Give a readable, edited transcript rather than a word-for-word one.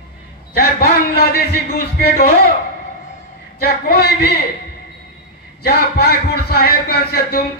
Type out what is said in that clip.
चाहे बांग्लादेशी घुसपैठ हो, चाहे कोई भी, जहां पायगुड़ साहेबगंज से।